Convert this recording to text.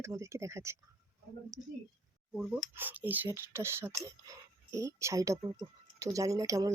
তোমাদেরকে দেখাচ্ছি। পরবো এই সোয়েটারটার সাথে এই শাড়িটা পরবো, তো জানি না কেমন।